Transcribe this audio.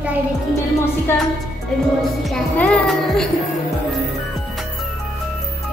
मेरी मौसी का। मौसी का। हाँ।